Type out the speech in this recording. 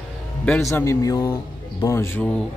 Bèl zanmi m yo, bonjou.